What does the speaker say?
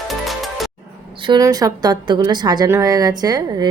শুনুন, সব তত্ত্বগুলো সাজানো হয়ে গেছে।